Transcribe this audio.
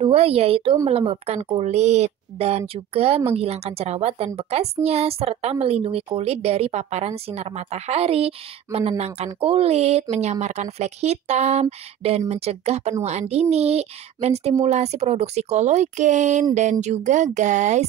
Kedua yaitu melembabkan kulit dan juga menghilangkan jerawat dan bekasnya, serta melindungi kulit dari paparan sinar matahari, menenangkan kulit, menyamarkan flek hitam, dan mencegah penuaan dini, menstimulasi produksi kolagen, dan juga guys,